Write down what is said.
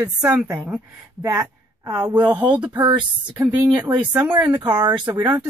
Something that will hold the purse conveniently somewhere in the car so we don't have to